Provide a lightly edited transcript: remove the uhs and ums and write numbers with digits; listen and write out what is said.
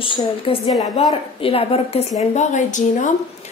الكاس ديال العبار، إلى عبر بكاس العنبه غيتجينا.